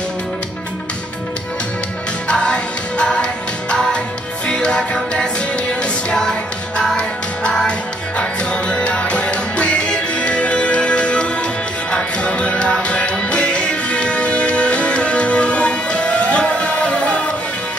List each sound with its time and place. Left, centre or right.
2.2 s music: centre
4.5 s music: centre